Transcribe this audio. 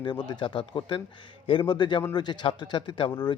মধ্যে যাতায়াত করতেন। এর মধ্যে যেমন রয়েছে ছাত্রছাত্রী, তেমন রয়েছে।